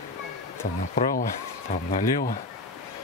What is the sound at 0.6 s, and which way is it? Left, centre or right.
Speech, centre.